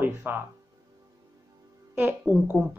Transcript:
Fa? È un